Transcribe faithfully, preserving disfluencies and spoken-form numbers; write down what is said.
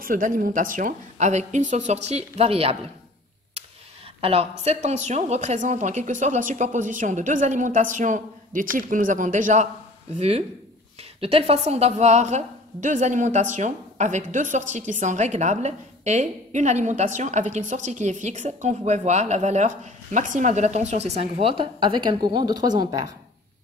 D'alimentation avec une seule sortie variable. Alors, cette tension représente en quelque sorte la superposition de deux alimentations du type que nous avons déjà vu, de telle façon d'avoir deux alimentations avec deux sorties qui sont réglables et une alimentation avec une sortie qui est fixe. Comme vous pouvez voir, la valeur maximale de la tension, c'est cinq volts avec un courant de trois ampères.